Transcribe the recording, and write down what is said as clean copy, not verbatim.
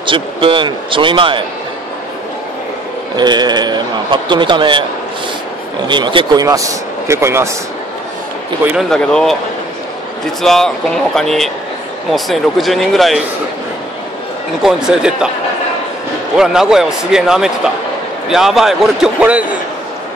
10分ちょい前、まあ、パッと見た目、今結構います。結構います。結構いるんだけど、実はこの他にもうすでに60人ぐらい向こうに連れてった。俺は名古屋をすげえ舐めてた。やばい、これ今日これ。